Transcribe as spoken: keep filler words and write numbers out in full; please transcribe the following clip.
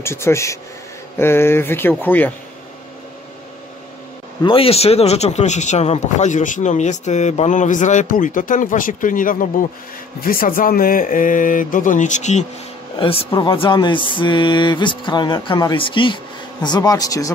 Czy coś wykiełkuje. No i jeszcze jedną rzeczą, którą się chciałem Wam pochwalić rośliną, jest bananowiec Rajapuri. To ten właśnie, który niedawno był wysadzany do doniczki, sprowadzany z Wysp Kanaryjskich. Zobaczcie,